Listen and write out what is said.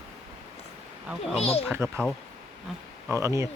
เอา เอามาผัดกะเพรา เอานี่